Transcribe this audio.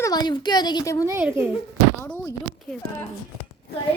많이 웃겨야 되기 때문에 이렇게 바로 이렇게 바로.